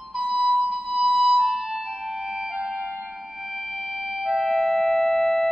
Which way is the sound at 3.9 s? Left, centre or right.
Centre.